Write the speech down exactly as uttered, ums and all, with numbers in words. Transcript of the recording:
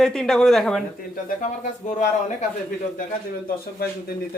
এই তিনটা করে দেখাবেন। তিনটা দেখা, আমার কাছে গরু আর অনেক আছে, ভিডিও দেখা দিবেন দর্শক ভাই যদি নিতে।